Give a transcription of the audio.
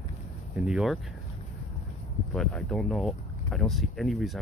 in New York, but I don't know, I don't see any resemblance.